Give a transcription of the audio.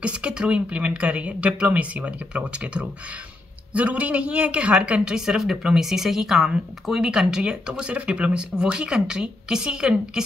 किसके through implement कर रही है? डिप्लोमेसी वाली अप्रोच के थ्रू। ज़रूरी नहीं है कि हर कंट्री सिर्फ डिप्लोमेसी से ही काम, कोई भी कंट्री है तो वो सिर्फ डिप्लोमेसी, वही कंट्री किसी